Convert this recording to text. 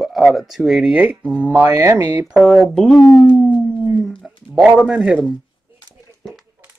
out of 288. Miami Pearl Blue. Bought 'em and hit 'em.